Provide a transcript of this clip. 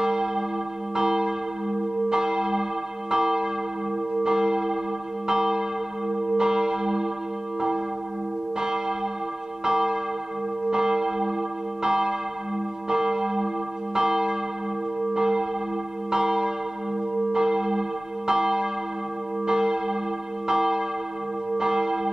(no speech)